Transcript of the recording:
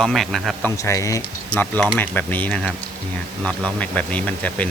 ล้อแม็กนะครับ ต้องใช้น็อตล้อแม็กแบบนี้นะครับเนี่ยน็อตล้อแม็กแบบนี้มันจะเป็น